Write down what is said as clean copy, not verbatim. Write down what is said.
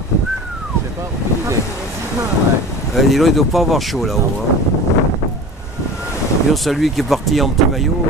Je sais pas, aucune idée. Ouais. Dis donc, il ne doit pas avoir chaud là-haut. Hein. Dis donc, celui qui est parti en petit maillot.